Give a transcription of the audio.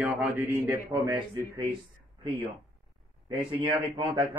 Rendus dignes des promesses du Christ, prions. Le Seigneur répand ta